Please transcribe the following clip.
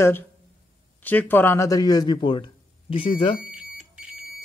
Check for another USB port. This is a